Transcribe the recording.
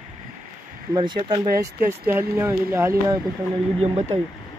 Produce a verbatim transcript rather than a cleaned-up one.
મારે શેતાનભાઈ હસતે હસતે હાલીને આવે, એટલે હાલીને આવે પછી તમને વિડીયો બતાવ્યું.